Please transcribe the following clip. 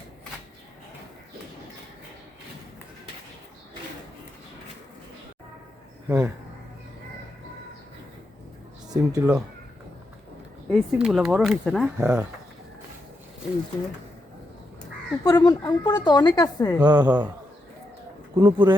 হ্যাঁ, সিমটি লো। এই সিমগুলো বড় হয়েছে না? হ্যাঁ। এই যে উপরে তো অনেক আছে। হ্যাঁ হ্যাঁ, কোন উপরে?